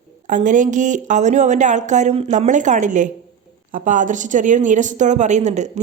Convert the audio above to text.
അങ്ങനെയെങ്കിൽ അവനും അവന്റെ ആൾക്കാരും നമ്മളെ കാണില്ലേ? അപ്പോൾ ആദർശ് ചെറിയൊരു നീരസത്തോടെ പറയുന്നുണ്ട്, നീ